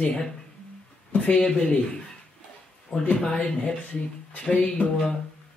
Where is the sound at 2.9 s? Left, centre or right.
Left.